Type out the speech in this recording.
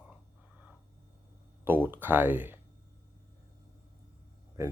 ตูดไข่ เป็น